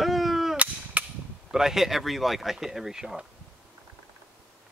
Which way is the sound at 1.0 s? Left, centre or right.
Right.